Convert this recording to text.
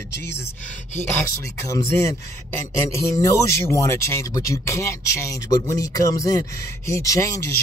Jesus, he actually comes in and he knows you want to change, but you can't change. But when he comes in, he changes.